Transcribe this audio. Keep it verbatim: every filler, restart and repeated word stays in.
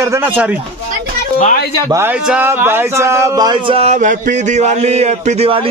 कर देना सारी। भाई भाई साहब, भाई साहब, भाई साहब, हैप्पी दिवाली, हैप्पी दिवाली।